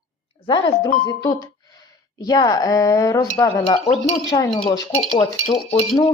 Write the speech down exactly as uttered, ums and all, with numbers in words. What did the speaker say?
Зараз, друзі, тут я е, розбавила одну чайну ложку оцту, одну.